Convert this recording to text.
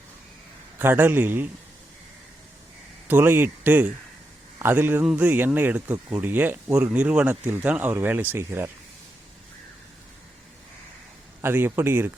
கடலில் துளையிட்டு அதிலிருந்து எண்ணெய் எடுக்கக்கூடிய ஒரு நிறுவனத்தில்தான் அவர் வேலை செய்கிறார். அது எப்படி?